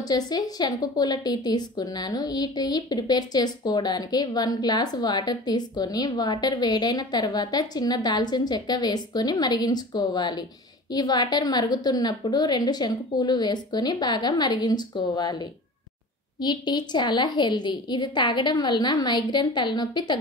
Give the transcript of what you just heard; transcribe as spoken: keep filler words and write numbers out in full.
వచ్చేసి శంకుపూల టీ తీసుకున్నాను. ఈ టీ ప్రిపేర్ చేసుకోవడానికి one glass water తీసుకొని వాటర్ వేడైన తర్వాత చిన్న దాల్చిన చెక్క వేసుకొని మరిగించుకోవాలి. ఈ వాటర్ మరుగుతున్నప్పుడు రెండు శంకుపూలు వేసుకొని బాగా మరిగించుకోవాలి. ఈ టీ చాలా హెల్దీ. ఇది తాగడం వలన మైగ్రేన్ తలనొప్పి తగ్గుతుంది.